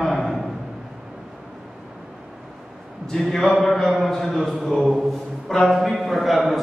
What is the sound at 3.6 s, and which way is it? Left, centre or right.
A man's voice, centre.